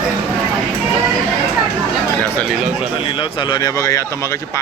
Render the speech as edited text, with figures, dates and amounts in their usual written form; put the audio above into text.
आणि असा लिलाव चालू आणि हे बघा, हे आता मगाशी.